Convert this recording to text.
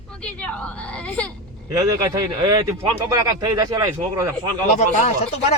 મૂકી જાઓ. એ કઈ થઈ એ તે ફોન કપડા કાંઈક થઈ જશે લાઈ છોકરો છે ફોન કાપો, ફોન કાપો. સતુભાઈ.